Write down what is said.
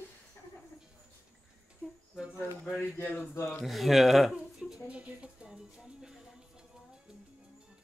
That's a very jealous dog. Yeah.